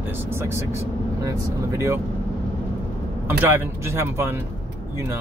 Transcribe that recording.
This. It's like 6 minutes on the video. I'm driving, just having fun.